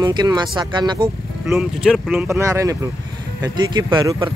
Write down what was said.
Mungkin masakan aku belum, jujur belum pernah rene, Bro. Jadi iki baru.